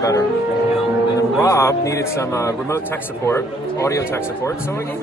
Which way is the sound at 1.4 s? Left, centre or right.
Centre.